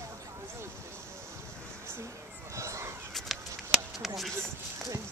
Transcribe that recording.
See?